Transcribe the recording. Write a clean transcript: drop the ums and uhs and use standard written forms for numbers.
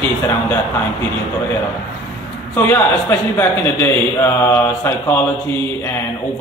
Case around that time period or era. So yeah, especially back in the day, psychology and